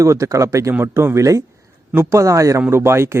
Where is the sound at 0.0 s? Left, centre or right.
Right.